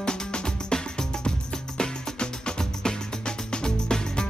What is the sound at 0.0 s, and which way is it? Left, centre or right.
Music, centre.